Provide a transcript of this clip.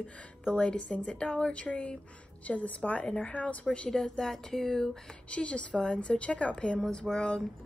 The latest things at Dollar Tree. She has a spot in her house where she does that too. She's just fun. So check out Pamela's World.